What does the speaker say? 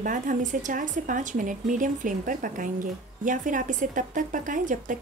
बाद हम इसे 4 से 5 minute medium flame पर पकाएंगे, या फिर आप इसे तब तक पकाएं जब तक।